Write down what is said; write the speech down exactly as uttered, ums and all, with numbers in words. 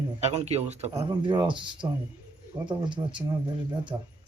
এখন কি অবস্থা আপনার? এখন বিরাট অসুস্থ আমি, কথা বলতে পারছি না, পেটে ব্যথা।